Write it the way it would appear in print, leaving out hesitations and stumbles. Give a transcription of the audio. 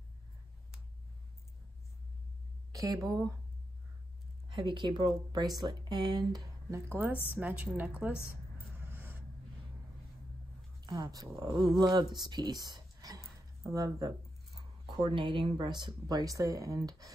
Cable, heavy cable bracelet and necklace, matching necklace. I absolutely love this piece. I love the coordinating bracelet and